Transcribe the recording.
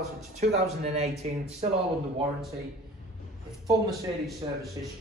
It's 2018, it's still all under warranty. It's full Mercedes service history.